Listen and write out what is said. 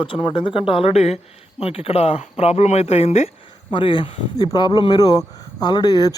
అనమాట. ఎందుకంటే ఆల్రెడీ మనకి ఇక్కడ ప్రాబ్లం అయితే అయింది. మరి ఈ ప్రాబ్లం మీరు ఆల్రెడీ.